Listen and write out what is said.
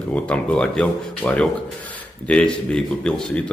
Вот там был отдел, ларек, где я себе и купил свитер.